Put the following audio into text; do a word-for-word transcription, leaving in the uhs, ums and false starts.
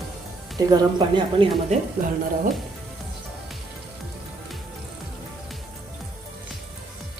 ते गरम पाणी आपण यामध्ये घालणार आहोत.